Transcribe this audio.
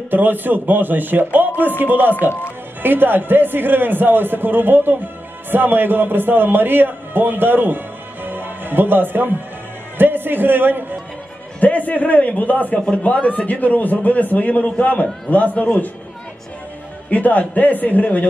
Троцюк, можна ще оплески, будь ласка. І так, 10 гривень за ось таку роботу. Саме яку нам представила Марія Бондарук. Будь ласка, 10 гривень. 10 гривень, будь ласка, придбати це діти зробили своїми руками, власноруч. І так, 10 гривень.